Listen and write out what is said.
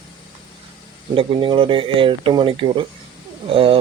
എന്റെ കുഞ്ഞുങ്ങളൊരു 7-8 മണിക്കൂർ.